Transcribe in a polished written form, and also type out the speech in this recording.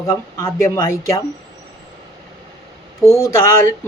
ആദ്യം വായിക്കാം.